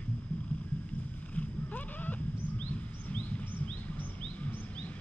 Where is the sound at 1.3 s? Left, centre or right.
Left.